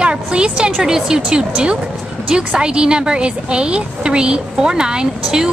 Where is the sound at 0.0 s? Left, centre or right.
Centre.